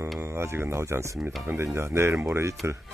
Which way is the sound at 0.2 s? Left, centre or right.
Right.